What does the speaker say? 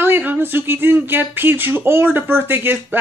And Hanazuki didn't get Pichu or the birthday gift